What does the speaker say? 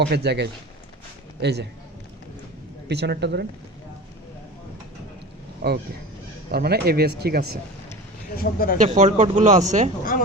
অফের জায়গায়। এই যে পিছনেরটা ধরেন, ওকে, তার মানে এবিএস ঠিক আছে। যে ফল্ট কোডগুলো আছে।